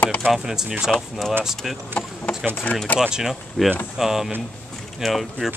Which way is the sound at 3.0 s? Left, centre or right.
Centre.